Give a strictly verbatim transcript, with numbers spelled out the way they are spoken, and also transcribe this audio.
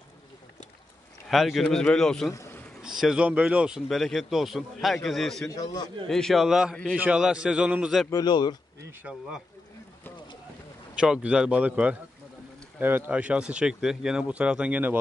Her günümüz böyle olsun. Sezon böyle olsun, bereketli olsun. Herkes iyisin. İnşallah, inşallah, inşallah sezonumuz hep böyle olur. İnşallah. Çok güzel balık var. Evet, aşağısı çekti. Gene bu taraftan gene balık.